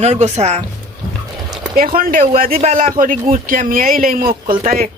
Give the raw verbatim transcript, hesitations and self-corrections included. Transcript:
গোসা। এখন ডেউয়া দি বালা করে গুটিয়া মিয়াইলাই মক্কল তাই।